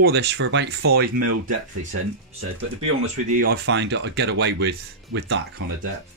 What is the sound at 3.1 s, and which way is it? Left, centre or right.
Speech, right.